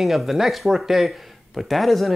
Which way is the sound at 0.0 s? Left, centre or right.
Centre.